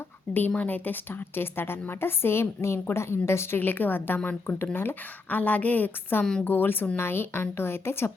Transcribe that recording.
Demon అయితే start చేస్తాడనమాట. Same నేను కూడా ఇండస్ట్రీలోకి వద్దాం అనుకుంటున్నాను, అలాగే సమ్ గోల్స్ ఉన్నాయి అంటూ అయితే.